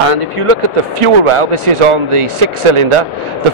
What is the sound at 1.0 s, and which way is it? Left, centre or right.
Speech, right.